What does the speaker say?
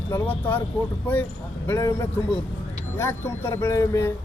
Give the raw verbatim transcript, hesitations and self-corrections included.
ನಲವತ್ತಾರು ಕೋಟಿ ರೂಪಾಯಿ ಬೆಳೆ ವಿಮೆ ತುಂಬಿದ್ರು. ಯಾಕೆ ತುಂಬ್ತಾರೆ ಬೆಳೆ ವಿಮೆ?